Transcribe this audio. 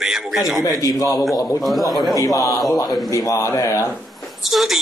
啊，冇記錯。沙田魚尾係掂㗎，唔好話佢唔掂啊，唔好話佢唔掂啊，真係啊！都掂。